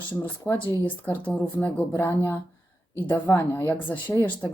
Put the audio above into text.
Waszym rozkładzie i jest kartą równego brania i dawania. Jak zasiejesz, tak